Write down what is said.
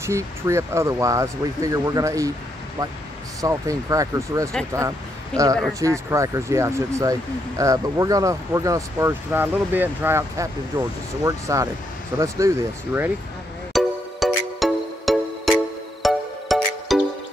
Cheap trip otherwise. We figure we're gonna eat like saltine crackers the rest of the time. Or cheese crackers, yeah, I should say. But we're gonna splurge tonight a little bit and try out Captain George's. So we're excited. So let's do this. You ready? I'm ready.